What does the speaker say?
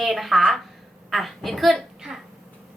นะคะ อ่ะยืนขึ้น ค่ะ